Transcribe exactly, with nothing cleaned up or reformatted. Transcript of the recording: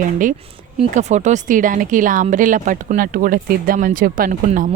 అండి. ఇంకా ఫొటోస్ తీయడానికి ఇలా అంబ్రెల్లా పట్టుకున్నట్టు కూడా తీద్దామని చెప్పి అనుకున్నాము.